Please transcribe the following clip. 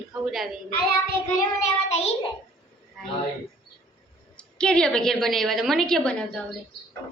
ખવડાવે. અરે, આપણે ઘરે બનાવ્યા હતા ઈ ને? હા, ક્યાંથી આપણે ઘેર બનાવ્યા હતા? મને ક્યાં બનાવતા આવડે?